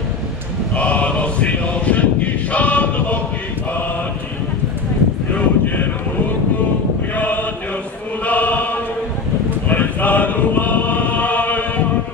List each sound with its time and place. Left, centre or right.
0.7 s chant: left
5.3 s a sound: left
7.2 s chant: left
9.7 s choir: left